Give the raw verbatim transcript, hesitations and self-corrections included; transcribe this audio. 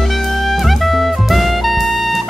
(no speech)